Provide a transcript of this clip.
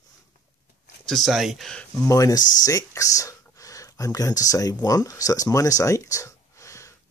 To say minus 6, I'm going to say 1, so that's minus 8.